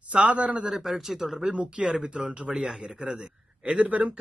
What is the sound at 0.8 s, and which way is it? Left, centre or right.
Speech, centre.